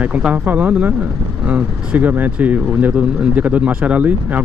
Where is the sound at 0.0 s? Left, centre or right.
Centre.